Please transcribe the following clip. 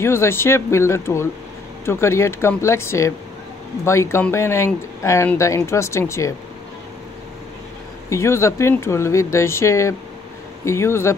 Use the ShapeBuilder tool to create complex shape by combining and the interesting shape. Use the pen tool with the shape. Use the